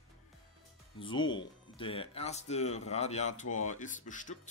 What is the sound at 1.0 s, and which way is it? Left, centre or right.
Speech, centre.